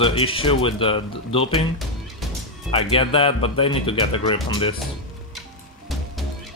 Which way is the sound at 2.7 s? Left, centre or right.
Centre.